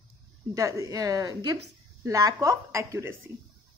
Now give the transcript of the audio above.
gives lack of accuracy.